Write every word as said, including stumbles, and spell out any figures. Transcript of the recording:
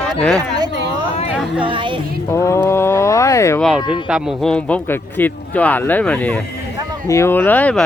เอ๊ะ โอ้ยเว้าถึงตำบักฮงผมก็คิดจอดเลยมานี่ หิวเลยบัด